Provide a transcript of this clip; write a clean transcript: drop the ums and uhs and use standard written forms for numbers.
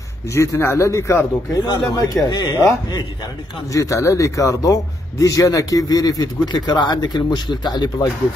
جيتنا على les cardans، كاين ولا ما كاين؟ إيه. ها؟ إيه، جيت على les cardans. جيت على les cardans. Déjà أنا كي vérifiيت قلت لك راه عندك المشكل تاع les plaques de.